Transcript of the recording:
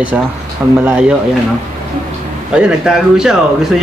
Guys, ah, pag malayo, ayan oh. Ayun, nagtago siya oh. Gusto.